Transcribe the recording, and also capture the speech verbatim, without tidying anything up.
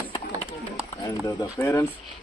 And uh, the parents.